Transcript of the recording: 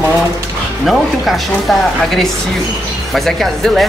Mão. Não que o cachorro tá agressivo, mas é que às vezes ele